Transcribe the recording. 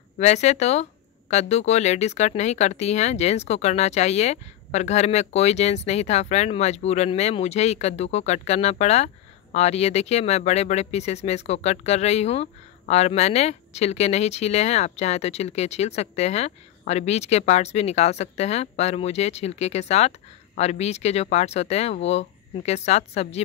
वैसे तो कद्दू को लेडीज़ कट नहीं करती हैं, जेंट्स को करना चाहिए, पर घर में कोई जेंट्स नहीं था फ्रेंड, मजबूरन में मुझे ही कद्दू को कट करना पड़ा। और ये देखिए मैं बड़े बड़े पीसेस में इसको कट कर रही हूँ और मैंने छिलके नहीं छीले हैं, आप चाहें तो छिलके छील सकते हैं और बीज के पार्ट्स भी निकाल सकते हैं, पर मुझे छिलके के साथ और बीज के जो पार्ट्स होते हैं वो उनके साथ सब्जी।